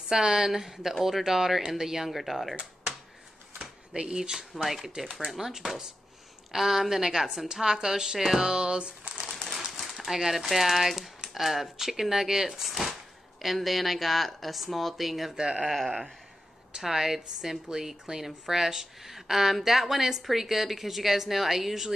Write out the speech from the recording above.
Son, the older daughter, and the younger daughter. They each like different Lunchables. Then I got some taco shells. I got a bag of chicken nuggets. And then I got a small thing of the Tide Simply Clean and Fresh. That one is pretty good because you guys know I usually